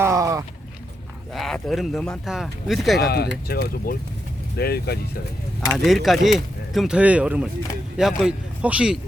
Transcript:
야, 얼음 너무 많다. 어디까지 갔던데? 제가 좀 내일까지 있어요. 아, 내일까지? 그럼 더해요, 얼음을. 그래갖고 혹시.